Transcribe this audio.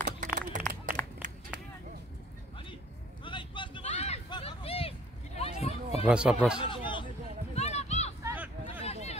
Apras, apras.